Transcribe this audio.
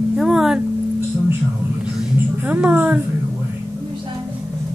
Come on. Some childhood dreams Come on. fade away.